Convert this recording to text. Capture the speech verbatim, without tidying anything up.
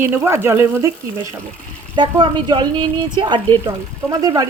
নেবো আর জলের মধ্যে কী মেশাবো। দেখো আমি জল নিয়ে নিয়েছি আর ডেটল। তোমাদের বাড়ি।